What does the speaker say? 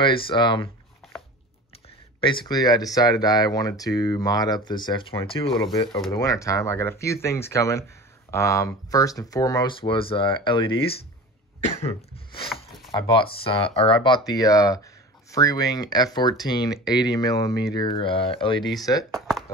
Anyways, basically I decided I wanted to mod up this F-22 a little bit over the winter time. I got a few things coming. First and foremost was LEDs. I bought the Freewing F-14 80mm LED set.